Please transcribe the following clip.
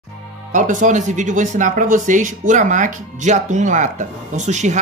Fala pessoal, nesse vídeo eu vou ensinar para vocês uramaki de atum em lata. É um sushi